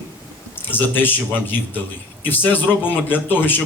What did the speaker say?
За те, що вам їх дали. І все зробимо для того, щоб.